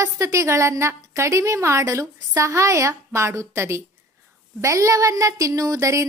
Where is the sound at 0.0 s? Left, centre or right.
Right.